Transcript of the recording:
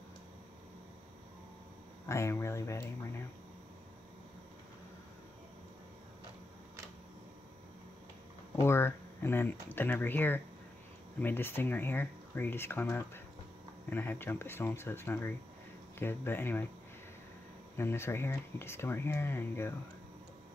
I am really bad aim right now. Or, and then over here, I made this thing right here where you just climb up, and I have jump stolen, so it's not very good. But anyway, then this right here, you just come right here and go.